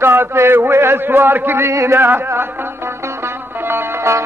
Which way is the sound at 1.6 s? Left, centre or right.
Right.